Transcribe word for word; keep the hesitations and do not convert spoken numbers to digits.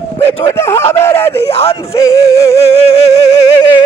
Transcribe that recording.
Between the hammer and the anvil.